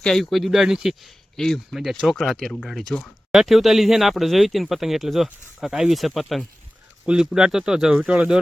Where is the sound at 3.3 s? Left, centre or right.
Centre.